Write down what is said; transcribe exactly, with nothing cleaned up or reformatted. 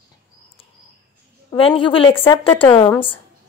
When you will accept the terms,